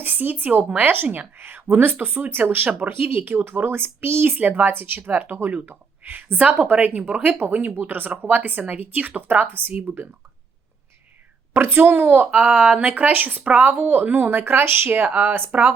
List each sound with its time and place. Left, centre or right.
0.0 s speech: right
2.6 s speech: right
3.0 s speech: right
4.4 s speech: right
11.5 s speech: right
15.5 s speech: right